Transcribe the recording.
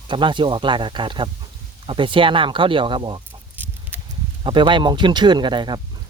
กำลังสิออกลากอากาศครับ เอาไปแช่น้ำข้าวเดียวครับออก เอาไปไว้หมองชื้นๆก็ได้ครับ